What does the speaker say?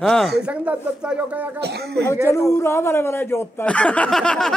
हाँ। कोई संगदा दत्ता जो कया का गुम। अब चलू रहा भले भले जोतता है।